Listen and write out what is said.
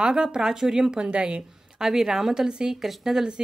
బాగా ప్రాచుర్యం పొందాయి. అవి రామతులసి, కృష్ణ తులసి.